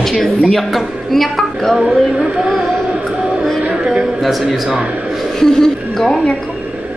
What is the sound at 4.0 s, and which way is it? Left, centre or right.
Speech, centre.